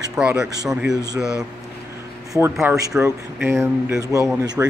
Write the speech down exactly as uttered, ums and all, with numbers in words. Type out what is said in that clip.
Products on his uh, Ford Power Stroke and as well on his race.